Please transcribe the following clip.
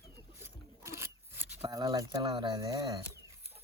பல லட்சம்லாம் வராது.